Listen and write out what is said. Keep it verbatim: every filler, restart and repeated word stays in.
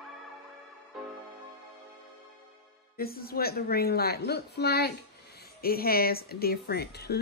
This is what the ring light looks like. It has different